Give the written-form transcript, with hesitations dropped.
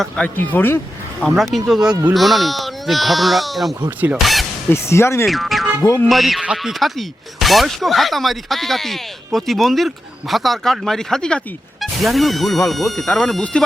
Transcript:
কাটি পড়ি আমরা কিন্তু বলবো না নি যে ঘটনাটা এরকম ঘটছিল। এই চেয়ারম্যান গম মারি খাতি খাতি, বয়স্ক ভাতা মারি খাতি খাতি, প্রতিবন্ধীর ভাতার কার্ড মারি খাতি খাতি চেয়ারম্যান ভুল ভাল বলছে, তার মানে বুঝতে।